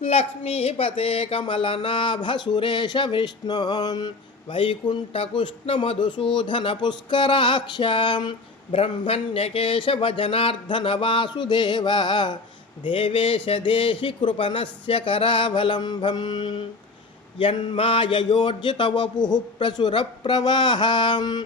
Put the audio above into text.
లక్ష్మీపతే కమలనాభ సురేశ విష్ణు వైకుంఠకృష్ణ మధుసూదన పుష్కరాక్ష బ్రహ్మణ్యకేశవ జనార్దన వాసుదేవ దేవేశ దేహి కృపణస్య కరావలంబం. యన్మాయయోర్జితవపుః ప్రచురప్రవాహ.